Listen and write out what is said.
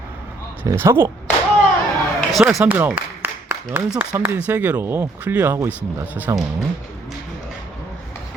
제4구 스트라이크 삼진 아웃. 연속 삼진 3개로 클리어하고 있습니다. 최상우.